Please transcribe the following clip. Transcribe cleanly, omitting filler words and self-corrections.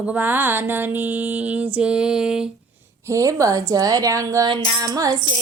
ભગવાનની જય. હે બજરંગ નામ.